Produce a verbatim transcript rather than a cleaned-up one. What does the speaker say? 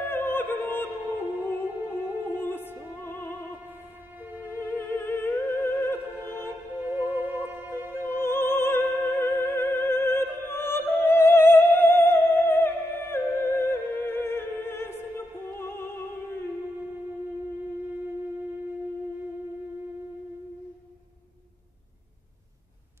Оглянулся.